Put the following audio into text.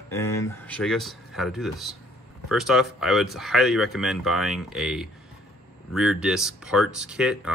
And show you guys how to do this. First off, I would highly recommend buying a rear disc parts kit.